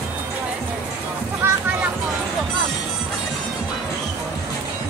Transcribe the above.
Saka akala ko.